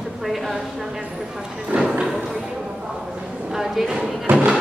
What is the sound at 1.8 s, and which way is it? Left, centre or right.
Speech, centre.